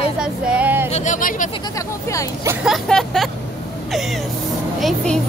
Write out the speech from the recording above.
2-0. Eu gosto de você que você é confiante. Enfim,